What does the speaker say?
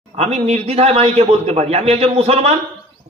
আমি নির্দ্বিধায় মাইকে বলতে পারি, আমি একজন মুসলমান।